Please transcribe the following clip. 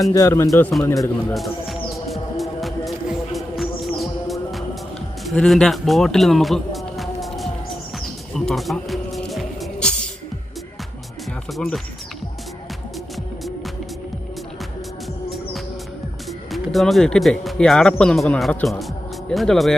5-6 മെൻറ്റോസ് നമ്മളിങ്ങനെ എടുക്കുന്നുണ്ട് കേട്ടോ. ഇതിന്റെ ബോട്ടിൽ നമുക്ക് ഒന്ന് തുറക്കാം. ഗ്യാസൊക്കെ ഉണ്ട്. എന്നിട്ട് നമുക്ക് ഇട്ടിട്ടേ ഈ അടപ്പ് നമുക്കൊന്ന് അടച്ചു നോക്കാം. എന്നിട്ടുള്ള.